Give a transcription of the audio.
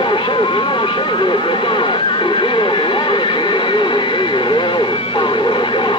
You don't save McDonald. If you don't want it,